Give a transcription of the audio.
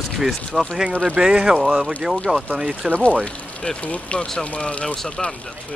Kvist, varför hänger det BH över gågatan i Trelleborg? Det är för att uppmärksamma Rosa bandet. För